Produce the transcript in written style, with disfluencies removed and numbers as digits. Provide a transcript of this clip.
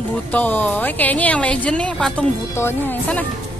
Buto, kayaknya yang legend nih patung Butonya. Yang sana.